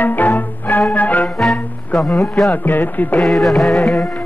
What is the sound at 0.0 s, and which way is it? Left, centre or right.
Music, left.